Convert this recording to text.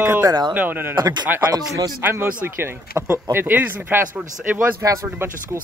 Cut that out. No. Okay. I'm mostly kidding. Oh. It is password. It was password to a bunch of school.